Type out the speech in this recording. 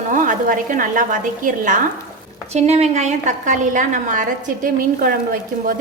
அது வரைக்கும் நல்லா வதக்கிடலாம். சின்ன வெங்காயம் தக்காளிலாம் நம்ம அரைச்சிட்டு மீன் குழம்பு வைக்கும்போது.